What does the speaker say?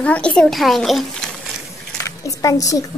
हम इसे उठाएंगे, इस पंछी को।